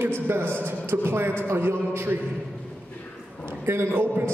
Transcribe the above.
It's best to plant a young tree in an open